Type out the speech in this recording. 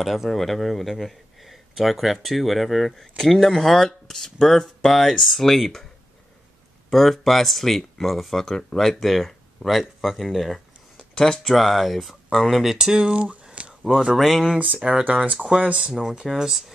Whatever, whatever, whatever. StarCraft 2, whatever. Kingdom Hearts Birth by Sleep. Birth by Sleep, motherfucker. Right there. Right fucking there. Test Drive Unlimited 2. Lord of the Rings, Aragorn's Quest. No one cares.